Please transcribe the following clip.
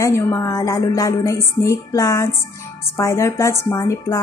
Yung mga lalo-lalo na snake plants, spider plants, money plants.